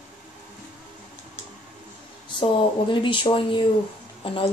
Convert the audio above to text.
So we're going to be showing you another.